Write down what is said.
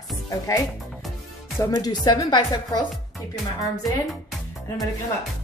Okay? So I'm gonna do 7 bicep curls, keeping my arms in, and I'm gonna come up.